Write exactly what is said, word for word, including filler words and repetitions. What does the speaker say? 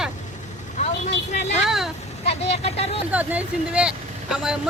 ಅವ್ರ ಮನ್ಸಲ್ಲ ಕದೆ ಕಟ್ಟರು. ಒಂದು ಹದಿನೈದು ಸಿಂದುವೆ.